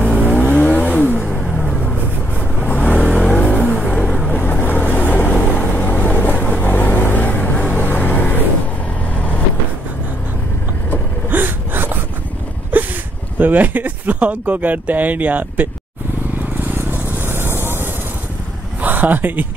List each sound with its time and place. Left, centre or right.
0.0 s vehicle: left
1.2 s vehicle: centre
2.4 s vehicle: left
3.1 s vehicle: centre
3.4 s vehicle: left
4.3 s boat: left
9.1 s vehicle: left
11.2 s gasp: right
12.7 s a sound: right
13.4 s speech: right
16.5 s vehicle: right
18.8 s a sound: right